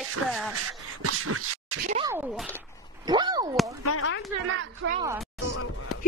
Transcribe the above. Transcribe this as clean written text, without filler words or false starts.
Like that. Bro! Bro! My arms are not crossed.